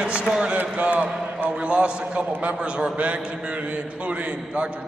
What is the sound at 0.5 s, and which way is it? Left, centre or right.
A man's voice, right.